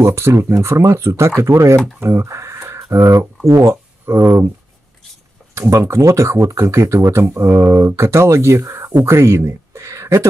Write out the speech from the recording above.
Абсолютную информацию, та, которая о банкнотах, вот конкретно в этом каталоге Украины. Это